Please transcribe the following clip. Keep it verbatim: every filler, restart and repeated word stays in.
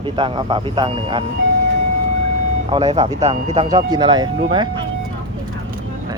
พี่ตังเอาฝากพี่ตังหนึ่งอัน เอาอะไรฝากพี่ตัง พี่ตังชอบกินอะไร รู้ไหม